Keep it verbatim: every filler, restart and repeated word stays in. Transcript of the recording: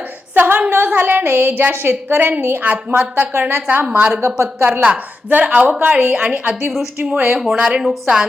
सहन न झाल्याने ज्या शेतकऱ्यांनी आत्महत्या करण्याचा मार्ग पत्करला. जर अवकाळी आणि अतिवृष्टीमुळे होणारे नुकसान.